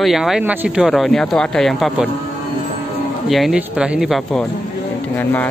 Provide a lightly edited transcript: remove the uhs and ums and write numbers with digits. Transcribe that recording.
Yang lain masih doro ini atau ada yang babon? Yang ini sebelah ini babon. Dengan Mas.